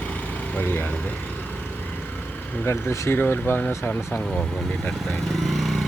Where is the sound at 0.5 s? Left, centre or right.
Left.